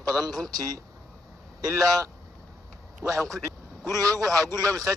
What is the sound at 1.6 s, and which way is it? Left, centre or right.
A man's voice, right.